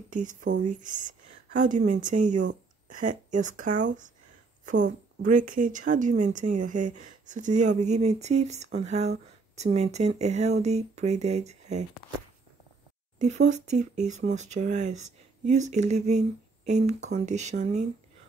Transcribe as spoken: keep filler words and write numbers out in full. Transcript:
This for weeks. How do you maintain your hair, your scalp for breakage? How do you maintain your hair? So today I'll be giving tips on how to maintain a healthy braided hair. The first tip is moisturize. Use a leave-in conditioning.